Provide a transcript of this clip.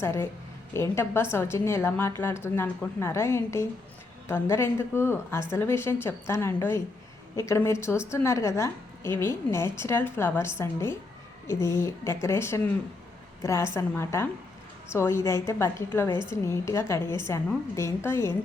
సరే, ఏంటబ్బా సౌజన్య ఎలా మాట్లాడుతుంది అనుకుంటున్నారా ఏంటి? తొందర ఎందుకు, అసలు విషయం చెప్తానండోయ్. ఇక్కడ మీరు చూస్తున్నారు కదా, ఇవి నేచురల్ ఫ్లవర్స్ అండి. ఇది డెకరేషన్ గ్రాస్ అనమాట. సో ఇదైతే బకెట్లో వేసి నీట్గా కడిగేశాను. దీంతో ఏం